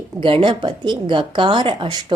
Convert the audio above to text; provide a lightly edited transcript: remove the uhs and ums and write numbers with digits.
Ganapati गकार.